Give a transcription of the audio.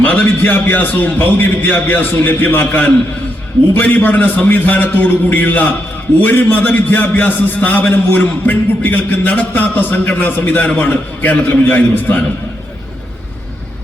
മതവിദ്യാഭ്യാസവും ഭൗതിക വിദ്യാഭ്യാസവും ലഭ്യമാക്കാൻ ഉപരിപഠന സംവിധാനത്തോടു കൂടിയുള്ള ഒരു മതവിദ്യാഭ്യാസ സ്ഥാപനം പോലും പെൺകുട്ടികൾക്ക് നടത്താത്ത സംഘടനാ സംവിധാനമാണ് കേരളത്തിലെ മുജാഹിദ് പ്രസ്ഥാനം.